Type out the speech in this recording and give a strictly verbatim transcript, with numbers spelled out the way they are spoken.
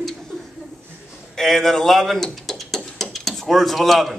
And then eleven, square roots of eleven.